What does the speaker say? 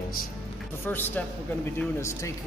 The first step we're going to be doing is taking